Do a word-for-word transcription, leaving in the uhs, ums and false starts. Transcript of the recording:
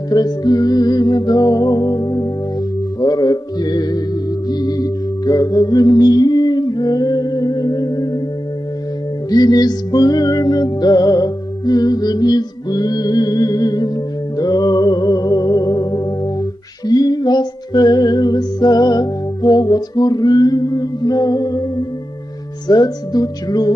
Crescândă, fără piedică în mine, din izbândă în izbândă, și astfel să poți cu râvnă să-ți duci.